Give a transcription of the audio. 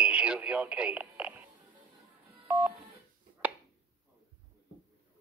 0VRK.